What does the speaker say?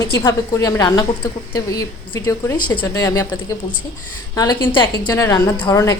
কীভাবে করি, আমি রান্না করতে করতে ভিডিও করি, সেজন্যই আমি আপনাদেরকে বলছি, নাহলে কিন্তু এক একজনের রান্নার ধরন এক।